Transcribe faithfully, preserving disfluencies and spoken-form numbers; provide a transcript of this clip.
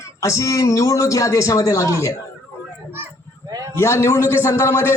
अशी निवडणूक या देशामध्ये लागलेली आहे. या निवडणुकीसंदर्भामध्ये.